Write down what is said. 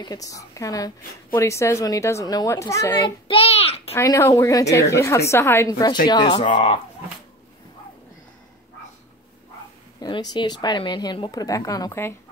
It's kind of what he says when he doesn't know what to say. It's on my back. I know, we're going to take you outside and brush you off. Here, let's take this off. Let me see your Spider-Man hand. We'll put it back on, okay?